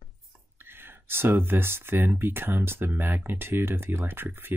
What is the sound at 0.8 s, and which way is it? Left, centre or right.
Speech, right.